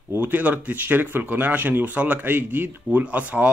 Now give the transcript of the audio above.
وتقدر تشترك في القناة عشان يوصل لك اي جديد والأسعار.